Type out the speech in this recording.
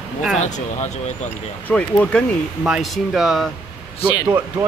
摩擦久了它就会断掉。所以我跟你买新的线。多。